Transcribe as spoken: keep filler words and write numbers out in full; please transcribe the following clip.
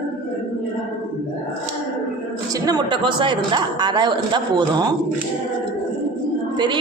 சின்ன முட்டைக்கோஸாக இருந்தால் அரை இருந்தால் போதும். பெரிய.